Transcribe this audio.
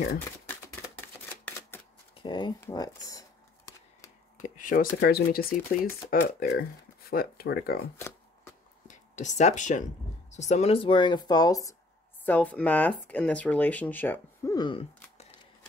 Here. Okay, let's show us the cards we need to see, please. Oh, there. Flipped. Where'd it go? Deception. So someone is wearing a false self-mask in this relationship.